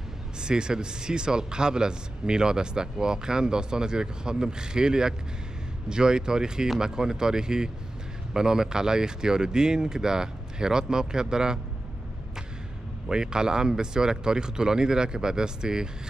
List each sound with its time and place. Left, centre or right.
0.4 s speech: centre
13.1 s speech: centre